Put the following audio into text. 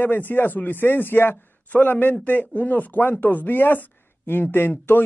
Vencida su licencia solamente unos cuantos días, intentó.